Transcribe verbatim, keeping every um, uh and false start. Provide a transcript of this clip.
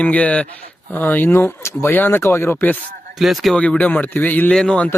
ನಿಮಗೆ ಇನ್ನೂ ಭಯಾನಕವಾಗಿರೋ ಪ್ಲೇಸ್ ಪ್ಲೇಸ್ಗೆ ಹೋಗಿ ವಿಡಿಯೋ ಮಾಡ್ತೀವಿ. ಇಲ್ಲೇನು ಅಂತ.